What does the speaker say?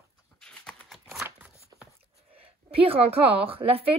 Pire encore, l'effet